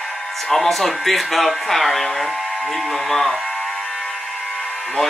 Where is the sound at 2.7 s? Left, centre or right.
Centre.